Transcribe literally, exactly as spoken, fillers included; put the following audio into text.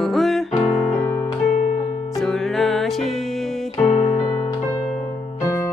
솔, 라시.